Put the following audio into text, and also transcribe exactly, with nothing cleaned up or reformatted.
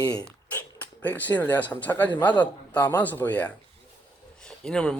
백신을 내가 삼 차까지 맞았다면서도 예. 이놈을.